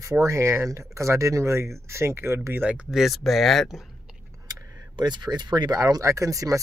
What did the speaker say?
Beforehand, because I didn't really think it would be like this bad. But it's pretty bad. I couldn't see myself.